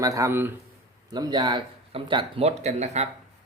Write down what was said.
มาทำ น้ำยากำจัดมดกันนะครับ